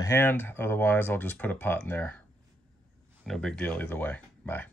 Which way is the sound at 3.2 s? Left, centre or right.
Centre.